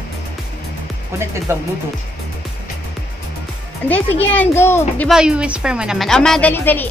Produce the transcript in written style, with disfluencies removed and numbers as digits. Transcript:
Connected bang Bluetooth? Hindi, sige yan, go. Di ba, you whisper mo naman. Oh, madali, dali.